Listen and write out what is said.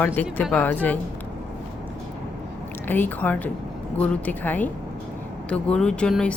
দেখতে পাওয়া যায়। আর এই খড় গরুতে খাই। তো গরুর জন্য।